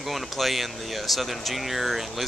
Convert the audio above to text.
Going to play in the Southern Junior and